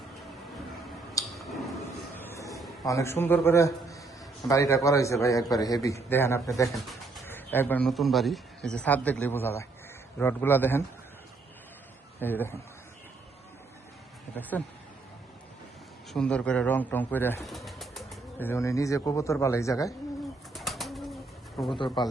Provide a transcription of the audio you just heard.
অনেক সুন্দর করে বাড়িটা করা হয়েছে ভাই, একবারে হেভি। দেখেন আপনি দেখেন, একবার নতুন বাড়ি। এই যে ছাদ দেখলে বোঝা যায়, রডগুলা দেখেন, এই যে দেখেন, দেখছেন সুন্দর করে রং টং করে। এই যে উনি নিজে কবুতর পালে, এই জায়গায় কবুতর পালে।